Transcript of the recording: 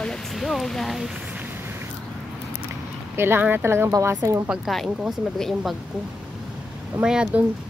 Let's go, guys. Kailangan na talagang bawasan yung pagkain ko kasi mabigat yung bag ko. Mamaya dun.